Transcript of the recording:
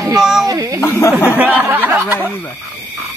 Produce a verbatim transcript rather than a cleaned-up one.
No.